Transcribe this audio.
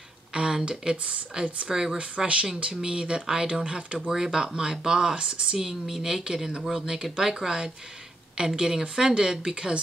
And it's very refreshing to me that I don't have to worry about my boss seeing me naked in the World Naked Bike Ride and getting offended because